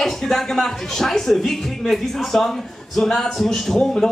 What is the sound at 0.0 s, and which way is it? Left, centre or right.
Speech, centre.